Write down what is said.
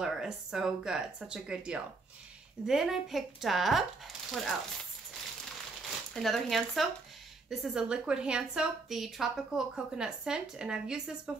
Is so good. Such a good deal. Then I picked up, what else? Another hand soap. This is a liquid hand soap, the Tropical Coconut Scent, and I've used this before.